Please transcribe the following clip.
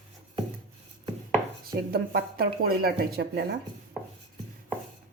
अशी एकदम पातळ पोळी लाटायची आपल्याला.